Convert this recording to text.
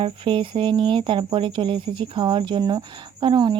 আর fresh হয়ে নিয়ে তারপরে চলে এসেছি খাওয়ার জন্য, কারণ অনেক।